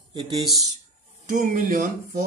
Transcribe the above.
It is 2 million.